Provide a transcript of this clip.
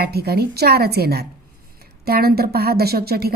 ठिकाणी 4च येणार. त्यानंतर पहा, दशकच्या ठिकाणी.